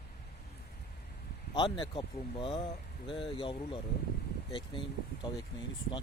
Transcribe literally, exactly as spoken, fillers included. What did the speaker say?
Anne kaplumbağa ve yavruları ekmeğin tabii ekmeğini sudan.